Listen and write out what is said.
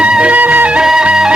(no speech)